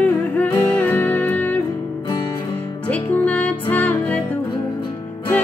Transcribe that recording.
Taking my time, let the world.